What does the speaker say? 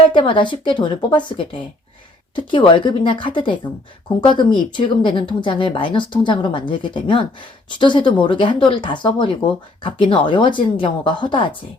할 때마다 쉽게 돈을 뽑아 쓰게 돼. 특히 월급이나 카드 대금, 공과금이 입출금되는 통장을 마이너스 통장으로 만들게 되면 쥐도새도 모르게 한도를 다 써버리고 갚기는 어려워지는 경우가 허다하지.